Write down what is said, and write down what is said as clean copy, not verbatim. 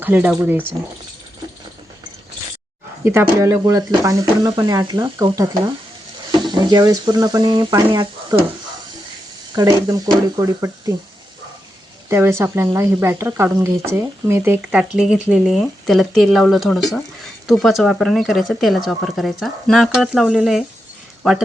खाली डागू द्यायचं नाही. इथं आपल्याला गुळातलं पाणी पूर्णपणे आटलं, कवठातलं. आणि ज्यावेळेस पूर्णपणे पाणी आटतं, कढई एकदम कोरडी कोरडी पडते, त्यावेळेस आपल्याला हे बॅटर काढून घ्यायचे आहे. मी ते एक ताटली घेतलेली आहे, त्याला तेल लावलं थोडंसं. तुपाचा वापर नाही करायचा, तेलाचा वापर करायचा. नाकळत लावलेलं आहे. वाटत.